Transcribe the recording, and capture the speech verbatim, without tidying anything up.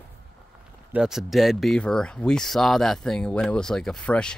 That's a dead beaver. We saw that thing when it was like a fresh